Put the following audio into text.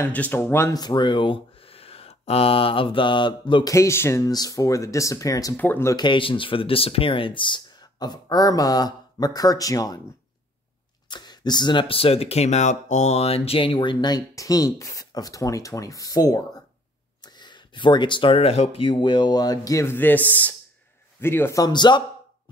Just a run through of the locations for the disappearance, important locations for the disappearance of Irma Mkrtchyan. This is an episode that came out on January 19th of 2024. Before I get started, I hope you will give this video a thumbs up.